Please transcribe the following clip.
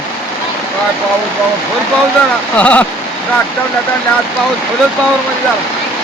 काय पाऊस पाऊस, फुल पाऊस झाला. गाठ आज पाऊस फुलच पावर मध्ये झाला.